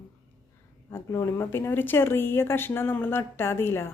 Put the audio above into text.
Aglaonema പിന്നെ ഒരു ചെറിയ കഷ്ണം നമ്മൾ നട്ടാതില്ല.